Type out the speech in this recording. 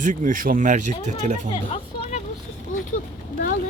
Gözükmüyor şu an mercekte telefonda. Az sonra bu sis bulutu dağılır.